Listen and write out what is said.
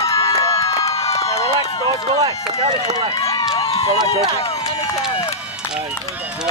Now relax, guys, relax. Okay, let's relax. Well done, Georgie. Hey.